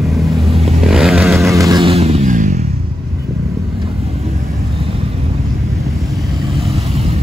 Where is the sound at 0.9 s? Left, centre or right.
Centre.